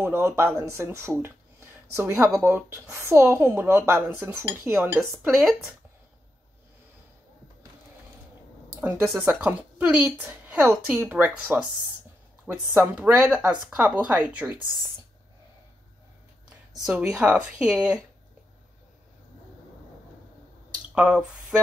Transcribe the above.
Hormonal balancing food. So we have about 4 hormonal balancing food here on this plate. And this is a complete healthy breakfast with some bread as carbohydrates. So we have here a